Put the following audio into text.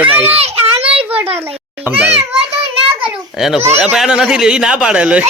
આનોય photo લઈ. Ahmedabad. Photo ના કરું. એનો ફોટો એનો નથી લે, ઈ ના પાડે.